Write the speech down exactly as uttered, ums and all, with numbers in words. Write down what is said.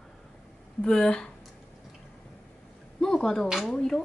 ブー。ももこはどう？色？